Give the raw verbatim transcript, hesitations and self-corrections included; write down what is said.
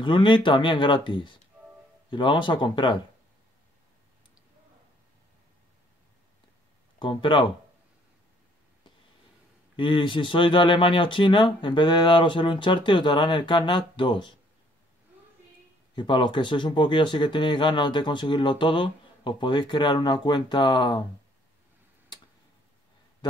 Journey también gratis. Y lo vamos a comprar. Comprado. Y si sois de Alemania o China, en vez de daros el Uncharted, os darán el Knack dos. Y para los que sois un poquillo así que tenéis ganas de conseguirlo todo, os podéis crear una cuenta de